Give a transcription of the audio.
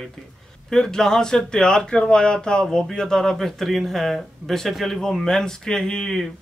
थी। फिर जहाँ से तैयार करवाया था वो भी अदारा बेहतरीन है। बेसिकली वो मेंस के ही।